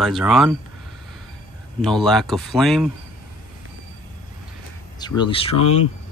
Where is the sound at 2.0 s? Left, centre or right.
Centre.